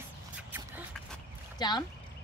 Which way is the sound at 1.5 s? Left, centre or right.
Centre.